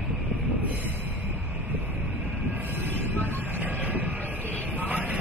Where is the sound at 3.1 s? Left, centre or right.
Right.